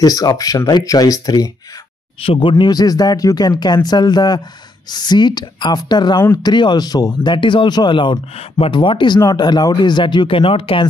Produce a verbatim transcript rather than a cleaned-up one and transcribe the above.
This option, right? Choice three. So good news is that you can cancel the seat after round three also. That is also allowed. But what is not allowed is that you cannot cancel.